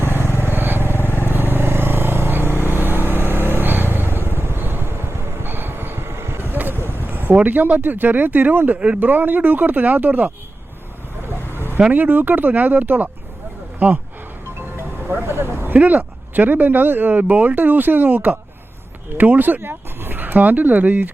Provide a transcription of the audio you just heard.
ഓടിക്കാൻ പറ്റും, ചെറിയ തിരിവുണ്ട്. ബ്രോ ആണെങ്കിൽ ഡ്യൂക്ക് എടുത്തോ, ഞാൻ എടുത്തോടുത്താ. വേണമെങ്കിൽ ഡ്യൂക്ക് എടുത്തോ, ഞാൻ ഇത് എടുത്തോളാം. ആ ഇല്ലില്ല, ചെറിയ ബെൻഡ്. അത് ബോൾട്ട് യൂസ് ചെയ്ത് നോക്കാം. ടൂൾസ് ഹാൻഡിലല്ലേ ഈ.